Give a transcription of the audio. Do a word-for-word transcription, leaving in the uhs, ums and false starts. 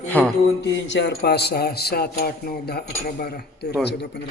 एक, दोन, तीन, चार, पाच, सहा, सात, आठ, नऊ, दहा, अकरा, बारा, तेरा, चौदा, पंधरा.